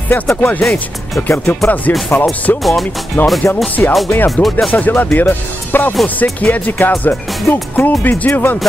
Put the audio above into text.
Festa com a gente. Eu quero ter o prazer de falar o seu nome na hora de anunciar o ganhador dessa geladeira para você que é de casa, do Clube de Vantagem.